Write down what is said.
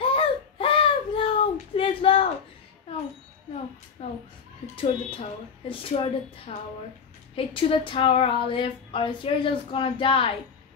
Help! Help! No! Please no! No, no, no. Head to the tower. Head to the tower. Head to the tower, Olive, or else you're just gonna die.